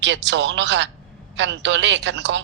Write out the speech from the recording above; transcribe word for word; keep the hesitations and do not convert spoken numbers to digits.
เจ็ดสองเนาะค่ะคันตัวเลขคันของ